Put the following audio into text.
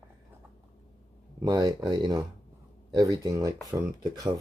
My, you know, everything, like from the cover.